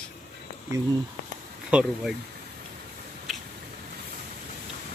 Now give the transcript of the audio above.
Yung forward.